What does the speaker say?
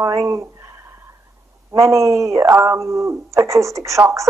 Many acoustic shocks.